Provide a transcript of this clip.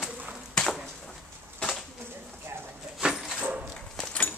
Käydä.